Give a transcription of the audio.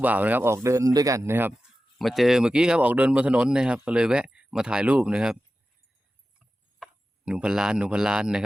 บ่าวนะครับ ออกเดินด้วยกันนะครับ มาเจอเมื่อกี้ครับออกเดินบนถนนนะครับก็เลยแวะมาถ่ายรูปนะครับ หนุ่มพันล้านหนุ่มพันล้านนะครับ